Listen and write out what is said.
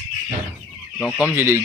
Donc comme je l'ai